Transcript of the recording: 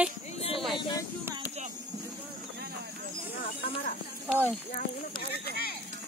Oi.